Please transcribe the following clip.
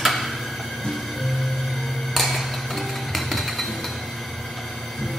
(no speech)